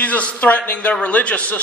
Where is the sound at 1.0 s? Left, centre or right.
Left.